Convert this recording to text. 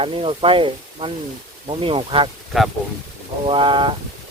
านีรถไฟมันบ่มีหม้องพัก ครับผม เพราะว่า